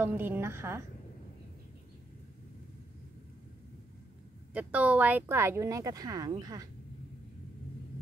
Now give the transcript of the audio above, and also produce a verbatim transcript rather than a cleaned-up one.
ลงดินนะคะ จะโตไวกว่าอยู่ในกระถางค่ะ